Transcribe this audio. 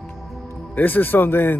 This is something